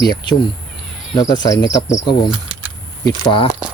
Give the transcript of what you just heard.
ปียกชุ่ม แล้วก็ใส่ในกระปุกครับผม ปิดฝา